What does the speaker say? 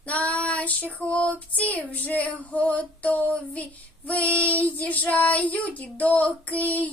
Наші хлопці вже готові, виїжджають до Києва.